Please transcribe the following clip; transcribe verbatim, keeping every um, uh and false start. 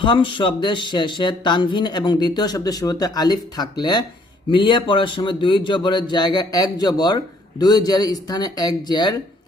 প্রথম শব্দের শেষে তানভিন এবং দ্বিতীয় শব্দের শুরুতে আলিফ থাকলে মিলিয়ে পড়ার সময় দুই জবরের জায়গায় এক জবর, দুই জের স্থানে এক জের।